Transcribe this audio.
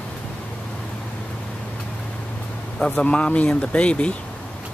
Of the mommy and the baby.